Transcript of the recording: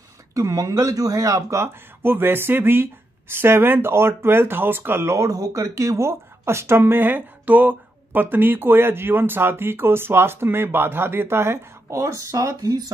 कि मंगल जो है आपका वो वैसे भी 7th और 12th house का लॉर्ड होकर के वो अष्टम में है, तो पत्नी को या जीवन साथी को स्वास्थ्य में बाधा देता है और साथ ही।